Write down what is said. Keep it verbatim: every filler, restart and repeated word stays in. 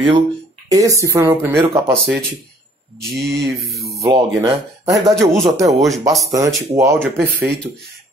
Esse foi o meu primeiro capacete de vlog, né? Na realidade eu uso até hoje bastante, o áudio é perfeito.